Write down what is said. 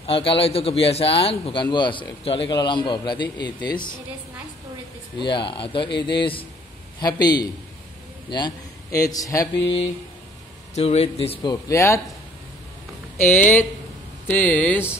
Kalau itu kebiasaan bukan was, kecuali kalau lampau berarti it is. It is nice to read this book. Ya, atau it is happy. Ya, it's happy to read this book. Lihat, it is.